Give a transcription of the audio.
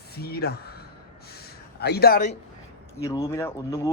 സീന. ഇതാണ് ഈ റൂമിനെ ഒന്നും.